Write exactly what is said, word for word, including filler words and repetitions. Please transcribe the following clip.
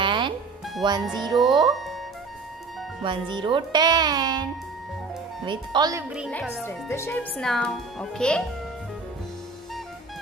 And one zero, one zero ten with olive green color. Let's trace the shapes now. Okay.